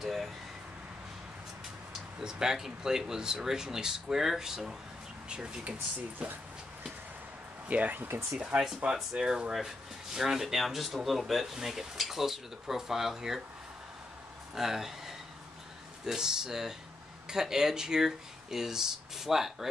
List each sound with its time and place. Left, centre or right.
0.0 s a sound: centre
2.1 s speech: centre
7.6 s speech: right
8.5 s speech: centre
14.5 s speech: centre